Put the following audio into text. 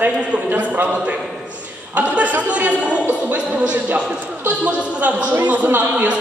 В комітет з прав дитини. А тепер історія з мого особистого життя. Хтось може сказати, що воно занадто.